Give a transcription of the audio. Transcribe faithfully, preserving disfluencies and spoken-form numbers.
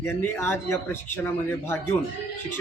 यांनी आज या प्रशिक्षणामध्ये भाग घेऊन शिक्षक.